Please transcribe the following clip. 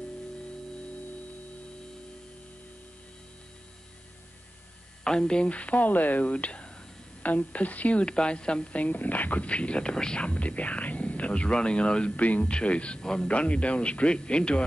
I'm being followed and pursued by something. And I could feel that there was somebody behind. I was running and I was being chased. I'm running down the street into a